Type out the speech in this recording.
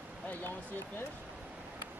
Hey, y'all want to see it finished?